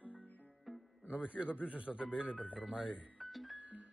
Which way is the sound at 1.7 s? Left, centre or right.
Right.